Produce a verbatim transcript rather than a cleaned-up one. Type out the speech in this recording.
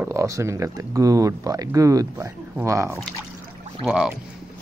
और स्विमिंग करते। Good boy, good boy, wow wow.